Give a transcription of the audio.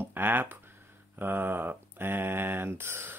app, and